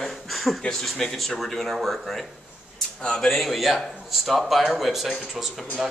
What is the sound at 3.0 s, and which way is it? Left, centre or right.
Speech, centre.